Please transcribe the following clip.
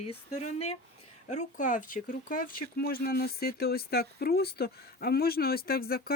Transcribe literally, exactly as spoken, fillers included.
Сторони. Рукавчик. Рукавчик можна носити ось так просто, а можна ось так.